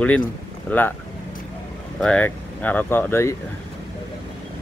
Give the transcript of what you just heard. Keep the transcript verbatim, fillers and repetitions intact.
Ulin heula rek ngarokok deui.